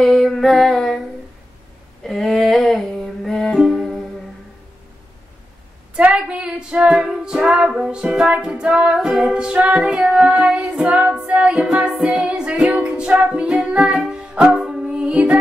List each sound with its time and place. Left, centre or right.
0.0 s music: centre
2.0 s music: centre
3.5 s music: centre
5.9 s music: centre